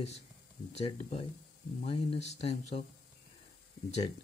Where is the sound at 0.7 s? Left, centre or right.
Left.